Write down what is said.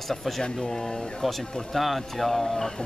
Sta facendo cose importanti, ha